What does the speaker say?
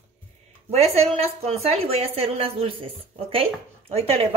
Voy a hacer unas con sal y voy a hacer unas dulces, ¿ok? Ahorita les